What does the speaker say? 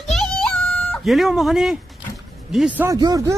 Geliyor. Geliyor mu hani? Nisa gördü.